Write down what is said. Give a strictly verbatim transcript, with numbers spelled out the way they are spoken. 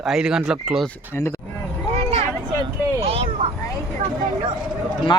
ఐదు గంటలకు క్లోజ్. ఎందుకు?